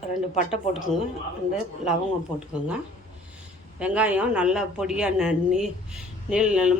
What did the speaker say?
2 பட்டை போட்டுக்கோங்க, 2 லவங்கம் போட்டுக்கோங்க. வெங்காயம் நல்லா பொடியாக நீள நீளமாக.